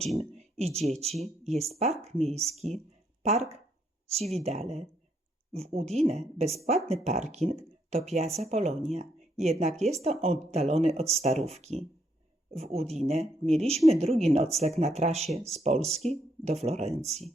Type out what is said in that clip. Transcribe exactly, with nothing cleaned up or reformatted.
I dzieci jest park miejski, Park Cividale. W Udine bezpłatny parking to Piazza Polonia, jednak jest on oddalony od starówki. W Udine mieliśmy drugi nocleg na trasie z Polski do Florencji.